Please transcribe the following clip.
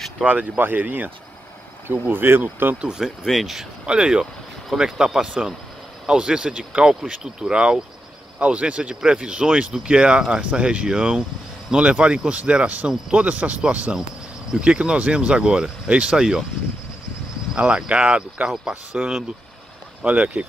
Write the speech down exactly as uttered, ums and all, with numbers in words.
Estrada de Barreirinha que o governo tanto vende. Olha aí, ó, como é que está passando. Ausência de cálculo estrutural, ausência de previsões do que é a, essa região, não levar em consideração toda essa situação. E o que que nós vemos agora? É isso aí, ó. Alagado, carro passando. Olha aqui.